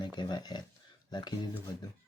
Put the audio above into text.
Keva L. Lakini do.